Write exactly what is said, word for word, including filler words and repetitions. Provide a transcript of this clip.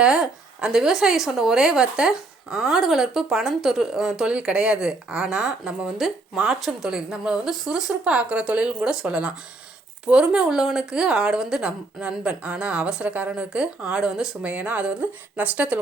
அந்த விவசாயி சொன்ன ஒரே வார்த்தை, ஆடு வளர்ப்பு பணம் தொரு தொழில் கிடையாது, ஆனால் நம்ம வந்து மாற்றும் தொழில், நம்மளை வந்து சுறுசுறுப்பாக ஆக்குற தொழில்னு கூட சொல்லலாம். பொறுமை உள்ளவனுக்கு ஆடு வந்து நம் நண்பன், ஆனால் அவசரக்காரனுக்கு ஆடு வந்து சுமை. ஏன்னா அது வந்து நஷ்டத்தில்.